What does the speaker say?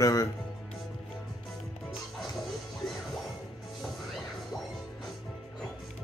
Whatever.